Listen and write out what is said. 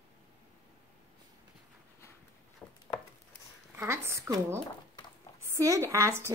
At school, Sid asked